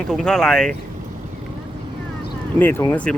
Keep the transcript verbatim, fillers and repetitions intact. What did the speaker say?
ถุงเท่าไหร่ นี่ถุงละสิบ